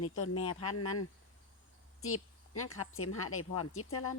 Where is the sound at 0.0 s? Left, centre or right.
Left.